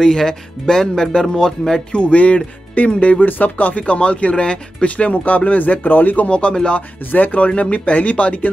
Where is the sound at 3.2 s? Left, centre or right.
Left.